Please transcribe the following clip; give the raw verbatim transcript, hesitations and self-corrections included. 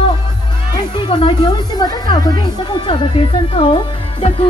em xê còn nói thiếu, xin mời tất cả quý vị sẽ cùng trở về phía sân khấu để cùng.